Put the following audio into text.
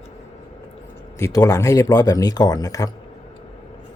ติดตัวหลังให้เรียบร้อยแบบนี้ก่อนนะครับ